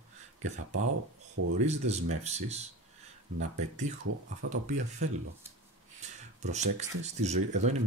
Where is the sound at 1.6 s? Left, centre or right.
Centre.